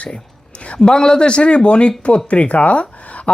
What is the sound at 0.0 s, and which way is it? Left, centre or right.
Speech, left.